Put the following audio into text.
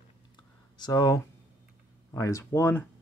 So I is 1.